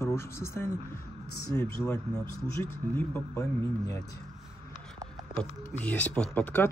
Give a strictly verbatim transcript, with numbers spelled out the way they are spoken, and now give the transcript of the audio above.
Хорошем состоянии. Цепь желательно обслужить, либо поменять. Под, есть под подкат.